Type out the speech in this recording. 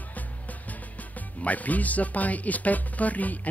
My pizza pie is peppery.